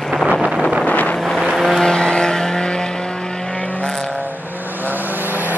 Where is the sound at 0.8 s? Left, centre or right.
Left.